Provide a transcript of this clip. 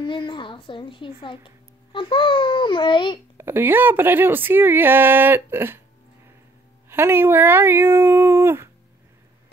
In the house, and she's like, I'm home, right? Yeah, but I don't see her yet. Honey, where are you?